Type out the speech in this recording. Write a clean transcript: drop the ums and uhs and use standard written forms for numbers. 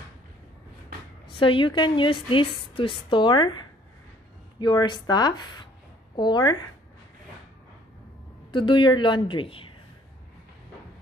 So you can use this to store your stuff or to do your laundry.